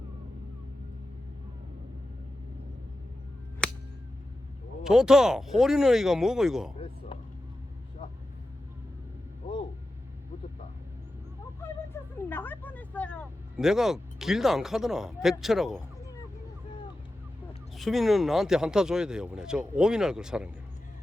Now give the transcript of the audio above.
좋다. 홀인원이가 뭐고 이거? 됐어. 자. 오, 붙었다. 8번 쳤으면 나갈 뻔했어요. 내가 길다 안 카더나 백철하고. 큰일 날 뻔했어요. 수빈이는 나한테 한타 줘야 돼요 이번에. 저 오민할 걸 사는 게.